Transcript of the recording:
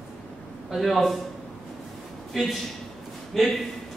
始めます。1、2。